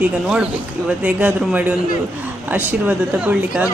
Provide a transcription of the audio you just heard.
ಈಗ ನೋಡ್ಬೇಕು ಇವತ್ತು ಹೇಗಾದರೂ ಮಾಡಿ ಒಂದು ಆಶೀರ್ವಾದ ತಗೊಳ್ಳಿಕ್ಕೆ.